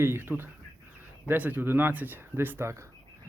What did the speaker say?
Їх тут 10-11, десь так.